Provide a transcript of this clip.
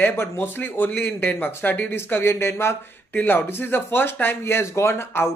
But mostly only in Denmark. Started his career in Denmark till now. This is the first time he has gone out.